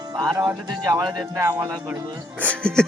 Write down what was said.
12 वाजले तरी जेवायला देत नाही आम्हाला बडवं.